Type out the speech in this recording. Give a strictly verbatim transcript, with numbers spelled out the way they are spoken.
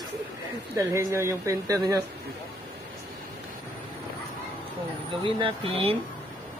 Dalhin nyo yung printer niyo. So, gawin natin.